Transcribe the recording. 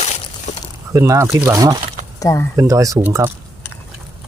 ขึ้นมาผิดหวังเนาะ จ้ะ ขึ้นดอยสูงครับ